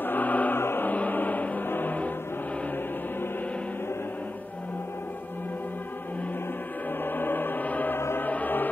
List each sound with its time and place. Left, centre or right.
0.0 s choir: left
0.6 s choir: left
0.8 s choir: left
1.7 s music: left
7.1 s music: left
7.9 s music: left
8.3 s music: left